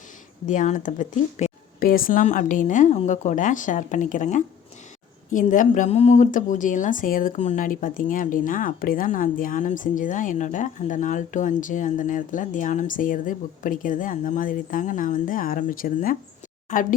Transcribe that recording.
தியானத்தை பற்றி பேசலாம் அப்படின்னு உங்கள் கூட ஷேர் பண்ணிக்கிறேங்க. இந்த பிரம்ம முகூர்த்த பூஜையெல்லாம் செய்கிறதுக்கு முன்னாடி பார்த்தீங்க அப்படின்னா அப்படி தான் நான் தியானம் செஞ்சு தான் என்னோடய அந்த 4 to 5 அந்த நேரத்தில் தியானம் செய்கிறது, புக் படிக்கிறது, அந்த மாதிரி தாங்க நான் வந்து ஆரம்பிச்சிருந்தேன். அப்படி.